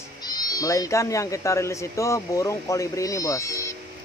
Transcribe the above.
Melainkan yang kita rilis itu burung kolibri ini bos.